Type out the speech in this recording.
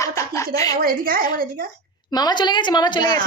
তাকিয়েছে দেখ, আবার এদিকে আয়, আবার এদিকে আয়। মামা চলে গেছে, মামা চলে গেছে।